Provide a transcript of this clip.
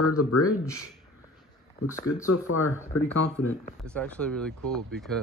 The bridge looks good so far, pretty confident. It's actually really cool because